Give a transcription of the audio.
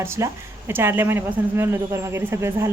मार्चला. त्याच्या आदल्या महिन्यापासूनच मी म्हणलं दुकान वगैरे सगळं झालं.